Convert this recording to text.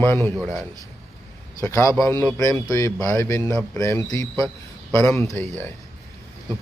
જોડાણ છે. સખા ભાવનો પ્રેમ તો એ ભાઈ બહેનના પ્રેમથી પર પરમ થઈ જાય. તો.